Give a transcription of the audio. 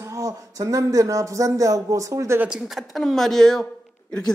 전남대나 부산대하고 서울대가 지금 같다는 말이에요. 이렇게.